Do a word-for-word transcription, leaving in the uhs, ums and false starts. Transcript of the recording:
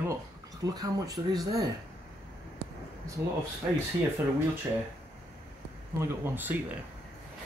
Look, look how much there is there. There's a lot of space here for a wheelchair. Only got one seat there.